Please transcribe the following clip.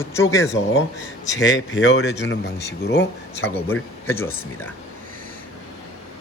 쪼개서 재배열해 주는 방식으로 작업을 해 주었습니다.